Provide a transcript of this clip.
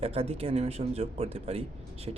একাধিক অ্যানিমেশন যোগ করতে পারি সেটি।